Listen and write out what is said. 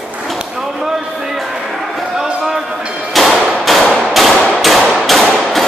No mercy, no mercy.